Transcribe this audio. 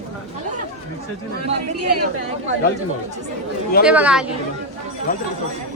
ते बघा, आली.